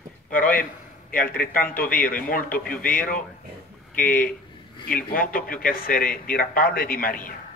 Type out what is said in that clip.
Però è altrettanto vero e molto più vero che il voto, più che essere di Rapallo, è di Maria.